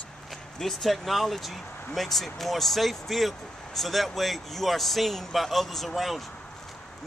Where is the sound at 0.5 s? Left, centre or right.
Centre.